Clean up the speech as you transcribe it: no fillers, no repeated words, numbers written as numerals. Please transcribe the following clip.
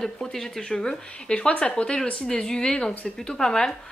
De protéger tes cheveux et je crois que ça protège aussi des UV, donc c'est plutôt pas mal.